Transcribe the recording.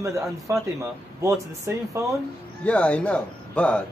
And Fatima bought the same phone? Yeah, I know, but